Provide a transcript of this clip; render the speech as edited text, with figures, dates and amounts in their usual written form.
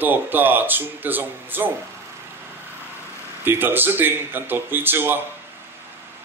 Tawk ta chhungte zawng zawng tih tak zetin kan tawrhpui cheu a.